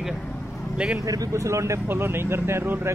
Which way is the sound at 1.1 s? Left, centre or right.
Right.